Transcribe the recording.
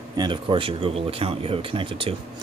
And of course your Google account you have it connected to.